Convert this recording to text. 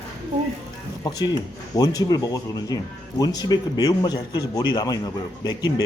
확실히 원칩을 먹어서 그런지 원칩의 그 매운맛이 아직까지 머리에 남아있나 봐요. 맵긴.